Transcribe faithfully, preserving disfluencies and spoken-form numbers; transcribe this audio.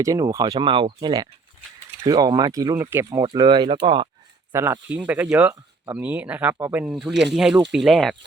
เจ๊หนูเขาชะเมานี่แหละ คือออกมากี่รุ่นก็เก็บหมดเลย แล้วก็สลัดทิ้งไปก็เยอะแบบนี้นะครับเพราะเป็นทุเรียนที่ให้ลูกปีแรก